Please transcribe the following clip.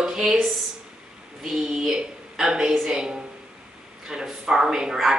Showcase the amazing kind of farming or